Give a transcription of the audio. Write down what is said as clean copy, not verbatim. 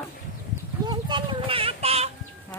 Yan mo na ate.